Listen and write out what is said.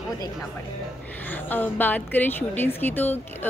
वो देखना पड़ेगा। बात करें शूटिंग्स की तो।